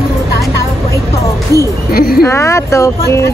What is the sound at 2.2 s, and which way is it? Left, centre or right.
Speech, centre.